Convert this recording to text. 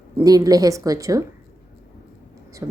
దీంట్లో వేసుకోవచ్చు. సో.